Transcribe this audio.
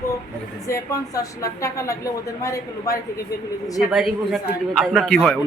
যে 50 লাখ টাকা লাগলে ওদের মারে ফেলো, বাড়ি থেকে বের হলে। যে বাড়ি বসে আপনার কি হয়?